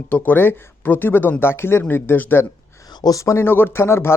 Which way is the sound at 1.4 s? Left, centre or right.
Left.